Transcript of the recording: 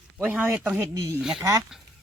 โอ้ย เฮาเฮ็ดต้องเฮ็ดดีๆ นะคะ